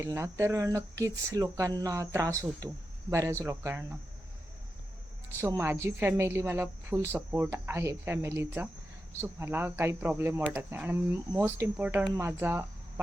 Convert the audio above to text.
ना, तर नक्कीच लोकांना त्रास होतो, बऱ्याच लोकांना. सो माझी फॅमिली मला फुल सपोर्ट आहे फॅमिलीचा. सो मला काही प्रॉब्लेम वाटत नाही आणि मोस्ट इम्पॉर्टंट माझा.